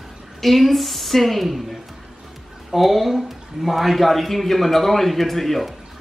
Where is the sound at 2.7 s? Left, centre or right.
Centre.